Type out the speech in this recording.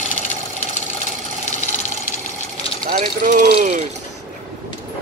Tarik terus.